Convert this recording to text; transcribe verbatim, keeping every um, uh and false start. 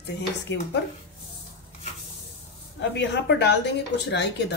हैं इसके ऊपर। अब यहाँ पर डाल देंगे कुछ राई के दाने।